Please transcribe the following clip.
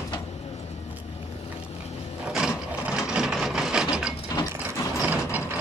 (no speech)